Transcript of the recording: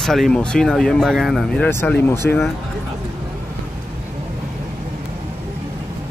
Esa limusina bien bacana, mira esa limusina.